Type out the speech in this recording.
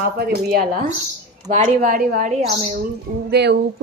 పాపది ఉయ్యాల వాడి వాడి వాడి ఆమె ఊగే ఊపు.